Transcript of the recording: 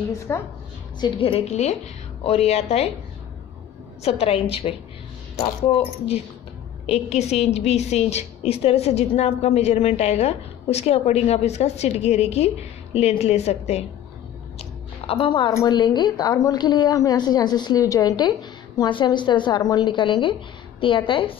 इसका सीट घेरे के लिए, और ये आता है 17 इंच पे। तो आपको 21 इंच, 20 इंच इस तरह से जितना आपका मेजरमेंट आएगा उसके अकॉर्डिंग आप इसका सीट घेरे की लेंथ ले सकते हैं। अब हम आर्मोल लेंगे। तो आर्मोल के लिए हम यहाँ से जहाँ से स्लीव जॉइंट है वहाँ से हम इस तरह से आर्मोल निकालेंगे। तो ये आता है।